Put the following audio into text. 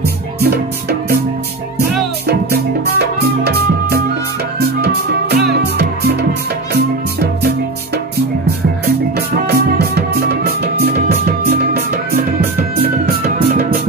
(no speech)